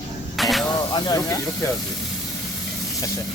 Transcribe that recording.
아니야, 아니야. 이렇게 해야지.